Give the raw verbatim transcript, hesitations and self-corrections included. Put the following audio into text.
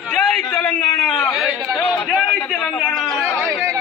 Jai Telangana, Jai Telangana.